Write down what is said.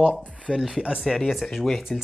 في الفئة السعرية تاع جوية.